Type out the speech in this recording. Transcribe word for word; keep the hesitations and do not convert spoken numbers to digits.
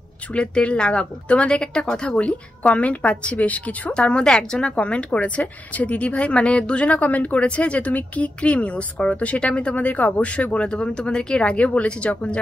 চুলে তেল লাগাবো। তোমাদেরকে একটা কথা বলি, কমেন্ট পাচ্ছি বেশ কিছু, তার মধ্যে একজনা কমেন্ট করেছে সে দিদি ভাই, মানে দুজনা কমেন্ট করেছে যে তুমি কি ক্রিম ইউজ করো। তো সেটা আমি তোমাদেরকে অবশ্যই বলে দেবো। আমি তোমাদেরকে এর আগেও বলেছি যখন।